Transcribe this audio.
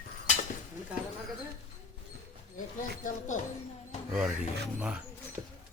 వాడి అమ్మ.